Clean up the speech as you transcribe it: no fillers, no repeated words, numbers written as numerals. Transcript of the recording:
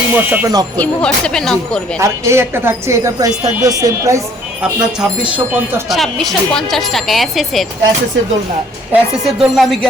হোয়াটসঅ্যাপে নক করবেন। ইমো হোয়াটসঅ্যাপে নক করবেন। আর এই একটা থাকছে, এটা প্রাইস থাকবে সেম প্রাইস আপনার 2650 টাকা। 2650 টাকা এসএস এর। এসএস এর দোলনা, এসএস এর দোলনা আমি।